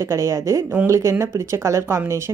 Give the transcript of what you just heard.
கிடையாது. உங்களுக்கு என்ன பிடிச்ச கலர் காம்பினேஷன்.